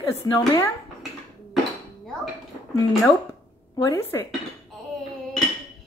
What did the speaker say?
A snowman? Nope. Nope. What is it?